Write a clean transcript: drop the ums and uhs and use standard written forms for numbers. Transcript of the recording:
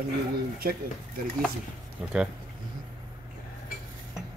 You will check it very easy. Okay.